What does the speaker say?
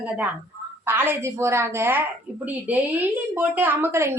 தான் காலேஜ் போகிறாங்க. இப்படி டெய்லியும் போட்டு அமுக்கலைங்க.